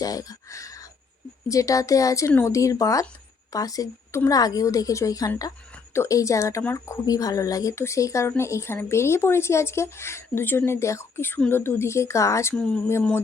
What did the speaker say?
জায়গা, যেটাতে আছে নদীর বাঁধ পাশে, তোমরা আগেও দেখেছো এইখানটা। তো এই জায়গাটা আমার খুবই ভালো লাগে, তো সেই কারণে এখানে বেরিয়ে পড়েছি আজকে দুজনে। দেখো কি সুন্দর দুদিকে গাছ।